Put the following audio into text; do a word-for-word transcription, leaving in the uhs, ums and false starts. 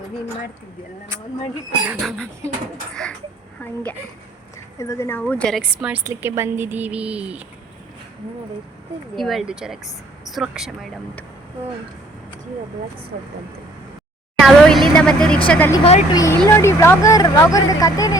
ನೀನು ಮಾಡ್ತಿದ್ಯಲ್ಲ, ನಾನು ಮಾಡಿಟ್ಟಿದ್ದೆ. ಹಾಗೆ ಇವಾಗ ನಾವು ಜೆರಾಕ್ಸ್ ಮಾಡಿಸ್ಲಿಕ್ಕೆ ಬಂದಿದ್ದೀವಿ. ಇವಳದು ಜೆರಾಕ್ಸ್, ಸುರಕ್ಷಾ ಮೇಡಮ್ದು. ನಾವು ಇಲ್ಲಿಂದ ಮತ್ತೆ ರಿಕ್ಷಾದಲ್ಲಿ ಹೊರಟ್ವಿ. ಇಲ್ಲಿ ನೋಡಿ, ವ್ಲಾಗರ್, ವ್ಲಾಗರ್ದು ಕತೆನೇ.